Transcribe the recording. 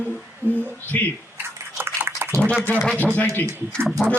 WC photographic society.